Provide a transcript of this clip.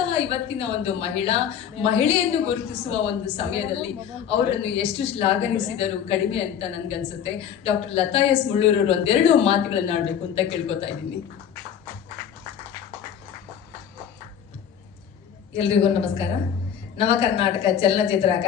ಇವತ್ತಿನ ಒಂದು ಮಹಿಳೆಯನ್ನು ಗುರುತಿಸುವ ಒಂದು ಸಮಯದಲ್ಲಿ ಅವರನ್ನು ಎಷ್ಟು ಶ್ಲಾಘನಿಸಿದರು ಕಡಿಮೆ ಅಂತ ನನ್ಗನ್ಸುತ್ತೆ. ಡಾಕ್ಟರ್ ಲತಾ ಎಸ್ ಮುಳ್ಳೂರವರು ಒಂದೆರಡು ಮಾತುಗಳನ್ನ ಆಡ್ಬೇಕು ಅಂತ ಕೇಳ್ಕೊತಾ ಇದ್ದೀನಿ. ಎಲ್ರಿಗೂ ನಮಸ್ಕಾರ. ನವಕರ್ನಾಟಕ ಚಲನಚಿತ್ರ.